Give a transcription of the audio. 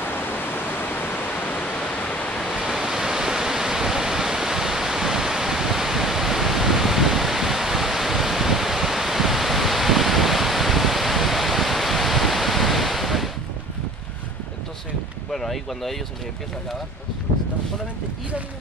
Entonces, bueno, ahí cuando a ellos se les empieza a acabar, entonces solicitamos solamente ir a